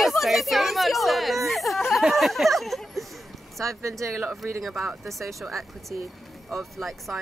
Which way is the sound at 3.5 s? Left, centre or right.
Right.